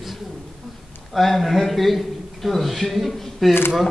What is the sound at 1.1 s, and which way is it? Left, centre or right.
A man's voice, centre.